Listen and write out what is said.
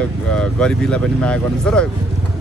गरिबीलाई पनि माया गर्नुहुन्छ र।